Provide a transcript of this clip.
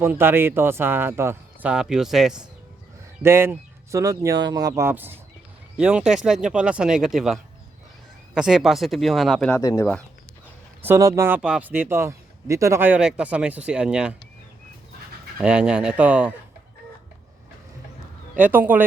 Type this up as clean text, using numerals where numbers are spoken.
Punta rito sa fuses. Then, sunod nyo mga paps, yung test light nyo pala sa negative ah. Kasi positive yung hanapin natin, di ba? Sunod mga paps, dito. Dito na kayo rekta sa may susian niya. Ayan yan. Ito. Etong kulay.